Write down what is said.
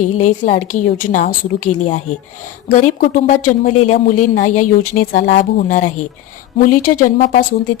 लेक लाडकी योजना सुरू केली आहे. गरीब कुटुंबात जन्मलेल्या मुलींना या योजनेचा लाभ होणार आहे. मुलीच्या जन्मापासून ते